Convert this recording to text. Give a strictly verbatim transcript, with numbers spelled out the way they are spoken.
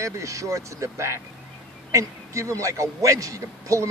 His shorts in the back and give him like a wedgie to pull him.